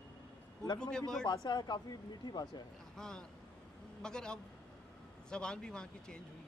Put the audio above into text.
लखनऊ की जो भाषा है काफ़ी मीठी भाषा है। हाँ, मगर अब ज़बान भी वहाँ की चेंज हुई।